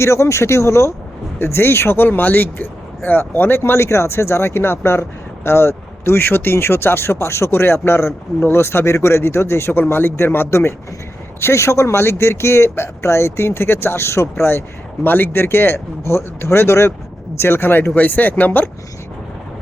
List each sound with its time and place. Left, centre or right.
0.0 s speech: left
15.0 s speech: left